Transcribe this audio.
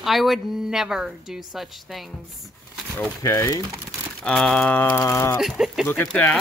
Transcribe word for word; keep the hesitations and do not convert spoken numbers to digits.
I would never do such things. Okay. Uh, look at that.